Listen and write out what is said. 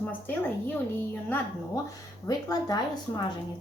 Змастила її олією на дно, викладаю смажені.